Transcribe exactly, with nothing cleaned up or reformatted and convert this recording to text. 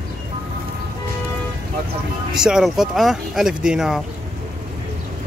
سعر القطعة ألف دينار.